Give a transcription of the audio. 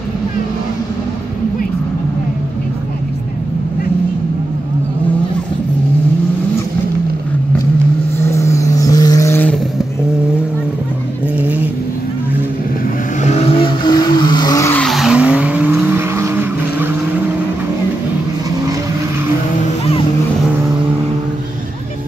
(no speech)